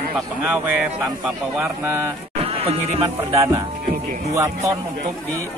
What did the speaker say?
Tanpa pengawet, tanpa pewarna, pengiriman perdana 2 ton untuk di.